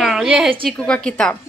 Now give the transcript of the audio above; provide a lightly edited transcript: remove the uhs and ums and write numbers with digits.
हाँ, ये है चीकू का किताब।